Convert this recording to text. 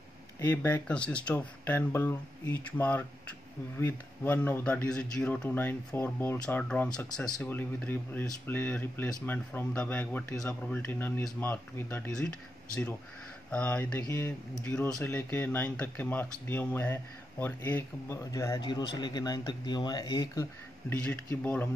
A bag consists of 10 bulb, each marked with one of the digit 0 to 9. 4 balls are drawn successively with replacement from the bag. What is the probability none is marked with the digit 0? ये देखिए 0 से लेके 9 तक के marks दिए हुए हैं और एक जो है 0 से लेके 9 तक दिए हुए हैं, एक डिजिट की बॉल हमने।